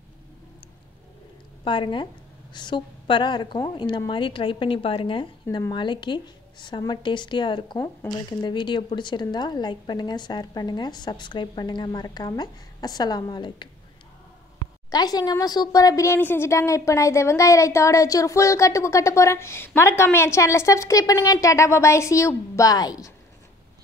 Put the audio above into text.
பாருங்கள், சூப்பராக இருக்கும். இந்த மாதிரி ட்ரை பண்ணி பாருங்கள். இந்த மழைக்கு செம்ம டேஸ்டியாக இருக்கும். உங்களுக்கு இந்த வீடியோ பிடிச்சிருந்தா லைக் பண்ணுங்கள், ஷேர் பண்ணுங்கள், சப்ஸ்கிரைப் பண்ணுங்கள் மறக்காமல். அஸ்ஸலாமு அலைக்கும். காய்ஸ், எங்கள் அம்மா சூப்பராக பிரியாணி செஞ்சுட்டாங்க. இப்போ நான் இதை வெங்காய ரைத்தாவோட வச்சு ஒரு ஃபுல் கட்டு கட்ட போகிறேன். மறக்காமல் என் சேனலை சப்ஸ்கிரைப் பண்ணுங்கள். Tata, bye, see you, bye.